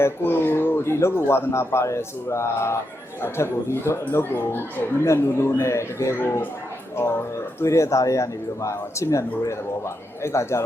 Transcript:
ကိုဒီအလုပ်ကိုဝါသနာပါတယ်ဆိုတာအထက်ကိုဒီအလုပ်ကိုဟိုမြတ်မြတ်နိုးနိုးနဲ့တကယ်ကိုဟိုသွေးတဲ့အသားတွေကနေပြီးတော့မှချစ်မြတ်နိုးတဲ့သဘောပါပဲ။အဲ့ကကြ